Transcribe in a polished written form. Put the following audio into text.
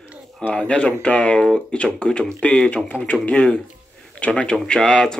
Nyob zoo rau ib tsoom kwv tsoom tij tsoom phooj tsoom ywg, tsoom neej tsoom tsav txhua.